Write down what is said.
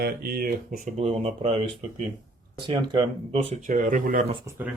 і особливо на правій стопі. Пацієнтка досить регулярно спостерігає.